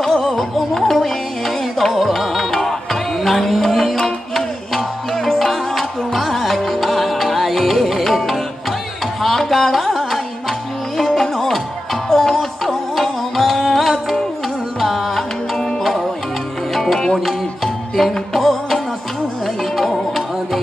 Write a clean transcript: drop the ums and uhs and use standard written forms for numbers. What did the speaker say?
思えども何をきしさくわきまえず計らいましてのお粗末はここに天保の水道で。